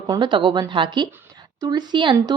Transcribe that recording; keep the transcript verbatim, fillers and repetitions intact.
ತಗೊಬಂದು ಹಾಕಿ. ತುಳಸಿ ಅಂತೂ.